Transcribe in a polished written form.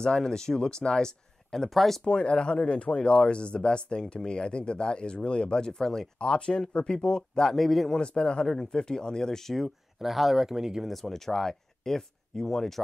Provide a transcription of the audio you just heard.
Design in the shoe looks nice, and the price point at $120 is the best thing to me. I think that that is really a budget-friendly option for people that maybe didn't want to spend $150 on the other shoe, and I highly recommend you giving this one a try if you want to try.